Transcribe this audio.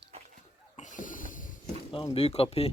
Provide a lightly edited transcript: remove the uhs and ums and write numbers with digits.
Tamam, büyük kapıyı.